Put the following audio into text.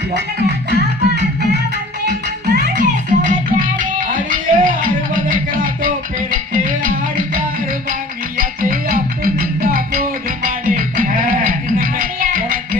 உங்களை காப்பாத்த வந்தேனுங்க நேசமச்சானே. அடியே 60 ஏக்கரா தோப்பிருக்கு ஆடிக்காரு வாங்கியாச்சு அப்பு நின்றா போதுமாடி உனக்கு.